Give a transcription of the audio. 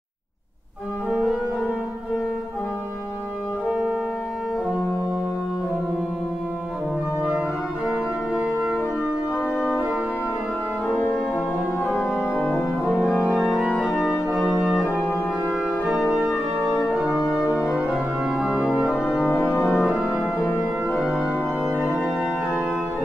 (no speech)